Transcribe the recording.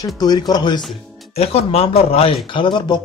তৈরি করা হয়েছে। এখন মামলার রায়ে খালেদার।